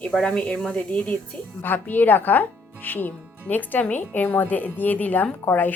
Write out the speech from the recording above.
এবার আমি এর মধ্যে দিয়ে দিচ্ছি ভাপিয়ে রাখা শিম। নেক্সট আমি এর মধ্যে দিয়ে দিলাম কড়াই।